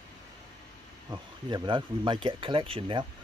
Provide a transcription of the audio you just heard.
Oh, you never know, we may get a collection now.